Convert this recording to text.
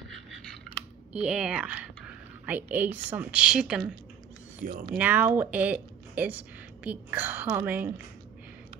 Yeah, I ate some chicken. Yum. Now it is becoming.